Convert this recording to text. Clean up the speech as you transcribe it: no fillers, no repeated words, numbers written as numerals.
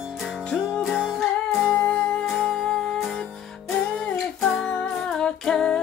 To believe if I can.